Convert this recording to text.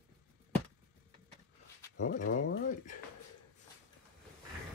All right.